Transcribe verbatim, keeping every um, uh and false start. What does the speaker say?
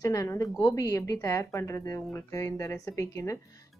நான் வந்து கோபி எப்படி தயார் பண்ணுறது உங்களுக்கு இந்த ரெசிபிக்குன்னு.